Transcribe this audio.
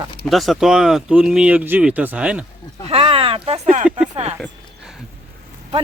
जसा तो तू न मी एक जीव आहे तसा आहे ना. हा, तसा तसा.